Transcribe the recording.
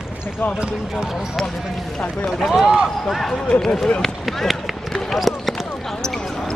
踢90分鐘波講90幾分鐘，但係佢又踢到又。